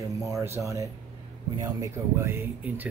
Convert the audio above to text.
Mars on it. We now make our way into